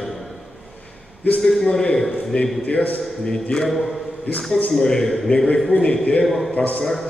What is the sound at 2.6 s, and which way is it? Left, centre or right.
Speech, left.